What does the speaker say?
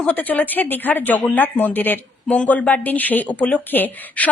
হতে চলেছে দীঘার জগন্নাথ মন্দিরের। মঙ্গলবার দিন সেই উপলক্ষে।